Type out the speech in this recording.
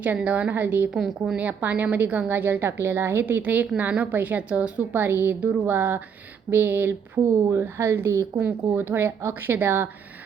चंदन, हळदी, कुंकू या पाण्यामध्ये गंगाजल टाकलेलं आहे. तर इथं एक नाणं पैशाचं, सुपारी, दुर्वा, बेल, फूल, हळदी, कुंकू, थोड्या अक्षदा.